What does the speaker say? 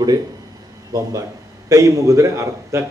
ಬೊಂಬಾಟ್. ಕೈ ಮುಗಿದ್ರೆ ಅರ್ಧ.